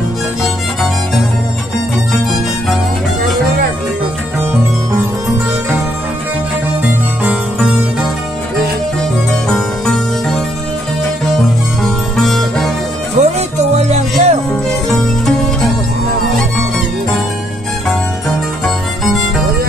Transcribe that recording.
Bonito Huallanceo.